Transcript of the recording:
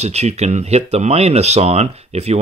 That you can hit the minus on if you